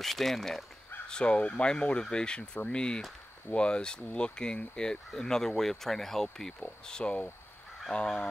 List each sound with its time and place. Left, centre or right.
0.0 s speech: centre
1.0 s speech: centre